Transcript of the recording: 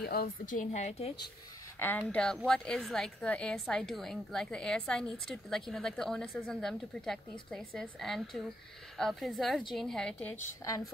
Of Jain heritage. And what is like the ASI doing? Like the ASI needs to, like, you know, like the onus is on them to protect these places and to preserve Jain heritage and.